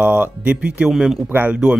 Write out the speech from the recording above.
Depi ke ou menm ou pral dòmi.